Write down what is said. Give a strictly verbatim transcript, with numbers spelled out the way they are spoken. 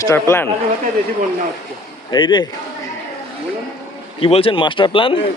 Master plan. বেশি বন্যা হচ্ছে। এই রে, কি বলছেন, মাস্টার প্ল্যান?